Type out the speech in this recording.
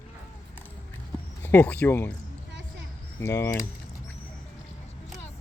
Ох, ё. Давай.